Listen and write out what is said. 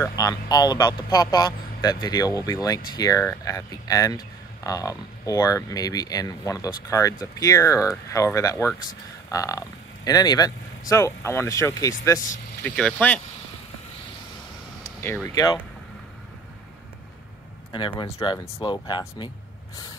On All About the Pawpaw. That video will be linked here at the end, or maybe in one of those cards up here, or however that works. In any event, so I want to showcase this particular plant. Here we go. And everyone's driving slow past me.